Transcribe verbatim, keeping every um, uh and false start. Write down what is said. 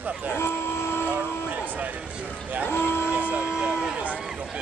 Up there. Uh, we're pretty excited. Yeah. Pretty excited, yeah.